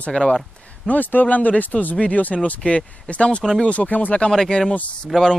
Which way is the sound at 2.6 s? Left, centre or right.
Left.